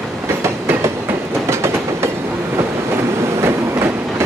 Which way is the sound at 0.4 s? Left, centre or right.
Right.